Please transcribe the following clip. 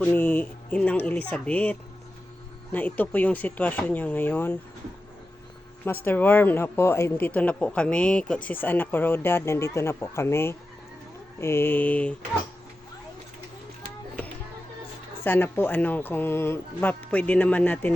Ni Inang Elizabeth na ito po yung sitwasyon niya ngayon. Master Worm na po, ay dito na po kami. Sis Ana Coroda, nandito na po kami. Eh, sana po ano, kung pwede naman natin.